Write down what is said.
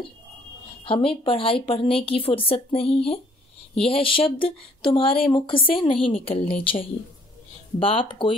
हमें पढ़ाई पढ़ने की फुर्सत नहीं है, यह शब्द तुम्हारे मुख से नहीं निकलने चाहिए। बाप कोई।